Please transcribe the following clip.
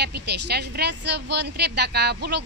Pitești. Aș vrea să vă întreb dacă a avut loc